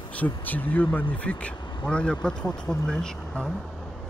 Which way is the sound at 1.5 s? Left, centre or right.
Left.